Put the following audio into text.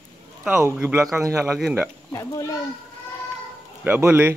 Tahu di belakang saya lagi ndak? Ndak boleh. Ndak boleh.